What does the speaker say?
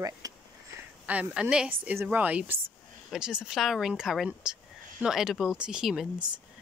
And this is a ribes, which is a flowering currant, not edible to humans.